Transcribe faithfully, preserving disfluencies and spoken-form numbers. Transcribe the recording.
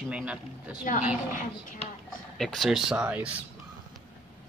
May not this No, I don't have a cat. Exercise.